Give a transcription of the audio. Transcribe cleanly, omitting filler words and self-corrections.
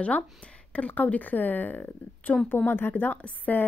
كتلقاو ديك الثوم pommade هكذا.